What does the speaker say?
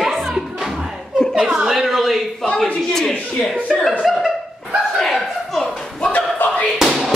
Oh my god. It's literally fucking shit. Why would you give me shit? Seriously. Shit. Fuck. What the fuck are you?